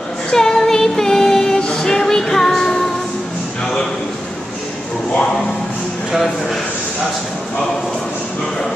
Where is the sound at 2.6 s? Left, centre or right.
Centre.